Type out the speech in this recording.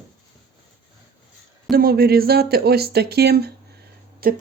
Будемо вирізати ось таким.